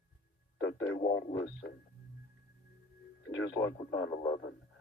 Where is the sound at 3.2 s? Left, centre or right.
Left.